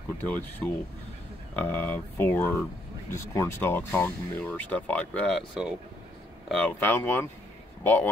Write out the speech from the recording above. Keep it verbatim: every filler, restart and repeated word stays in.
Tillage tool uh, for just corn stalks, hog manure, stuff like that. So uh, we found one, bought one.